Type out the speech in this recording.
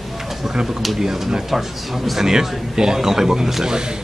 What kind of book of wood do you have in there? Targets. In here? Yeah. I don't play book in this deck.